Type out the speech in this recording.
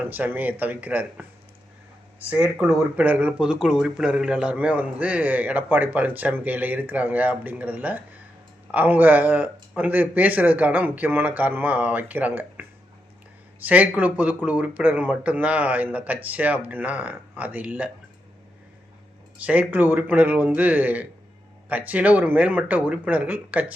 பழனிசாமி தவிக்கிறார். செயற்குழு உறுப்பினர்கள், பொதுக்குழு உறுப்பினர்கள் எல்லாருமே வந்து எடப்பாடி பழனிசாமி கையில் இருக்கிறாங்க அப்படிங்கிறதுல அவங்க வந்து பேசுகிறதுக்கான முக்கியமான காரணமாக வைக்கிறாங்க. செயற்குழு பொதுக்குழு உறுப்பினர்கள் மட்டும்தான் இந்த கட்சி அப்படின்னா அது இல்லை. செயற்குழு உறுப்பினர்கள் வந்து கட்சியில் ஒரு மேல்மட்ட உறுப்பினர்கள், கட்சி.